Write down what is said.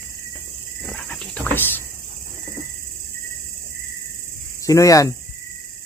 Parang nandito, guys. Sino yan?